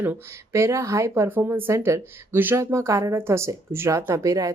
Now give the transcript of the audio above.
Para high performance centre ગુજરાતમાં કાર્યરત થશે. ગુજરાતના પેરા.